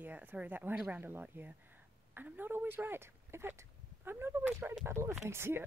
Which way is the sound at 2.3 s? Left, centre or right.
Right.